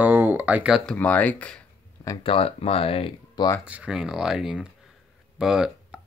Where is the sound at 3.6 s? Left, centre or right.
Centre.